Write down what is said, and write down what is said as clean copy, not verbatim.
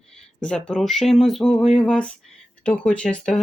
Запрошуємо з Вовою вас, хто хоче 100.